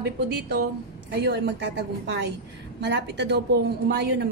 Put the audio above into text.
Sabi po dito, kayo ay magtatagumpay. Malapit na daw pong umayo ng